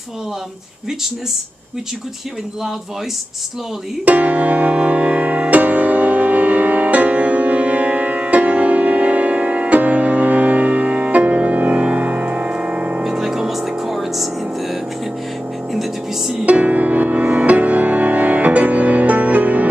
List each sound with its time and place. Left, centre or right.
4.0 s music: right
13.0 s music: centre
15.7 s music: centre
16.4 s music: right